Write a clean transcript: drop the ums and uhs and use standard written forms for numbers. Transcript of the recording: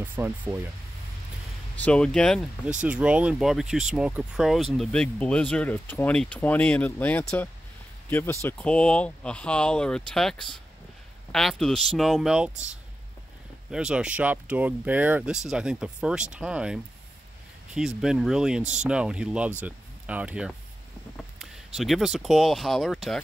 The front for you. So again, this is Roland, Barbecue Smoker Pros, in the big blizzard of 2020 in Atlanta. Give us a call, a holler, a text after the snow melts. There's our shop dog Bear. This is, I think, the first time he's been really in snow, and he loves it out here. So give us a call, a holler, a text.